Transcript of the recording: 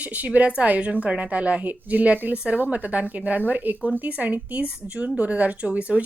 शिबिराचं आयोजन करण्यात आलं आहे. जिल्ह्यातील सर्व मतदान केंद्रांवर 29 आणि 30 जून 2024 रोजी.